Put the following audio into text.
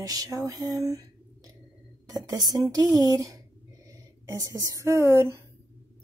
Show him that this indeed is his food.